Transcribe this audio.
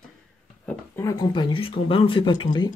Hop, on l'accompagne jusqu'en bas, on ne le fait pas tomber.